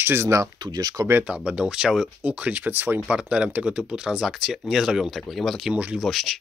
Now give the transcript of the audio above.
Mężczyzna, tudzież kobieta będą chciały ukryć przed swoim partnerem tego typu transakcje, nie zrobią tego, nie ma takiej możliwości.